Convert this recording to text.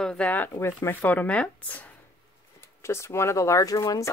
That with my Fotomats. Just one of the larger ones.